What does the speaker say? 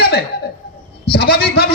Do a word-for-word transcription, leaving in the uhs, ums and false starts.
যাবে? স্বাভাবিকভাবে।